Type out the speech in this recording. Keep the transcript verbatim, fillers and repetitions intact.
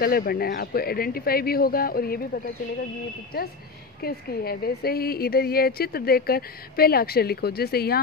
Colour भरना है। आपको आइडेंटिफाई भी होगा और ये भी पता चलेगा कि ये पिक्चर्स किसकी है। वैसे ही इधर ये चित्र देखकर पहला अक्षर लिखो। जैसे यहाँ।